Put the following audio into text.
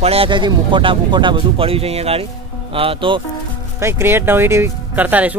પડ્યા છે હજી મુખોટા બુખોટા બધું પડ્યું છે અહીંયા ગાડી. તો કંઈ ક્રિએટ નવી કરતા રહીશું.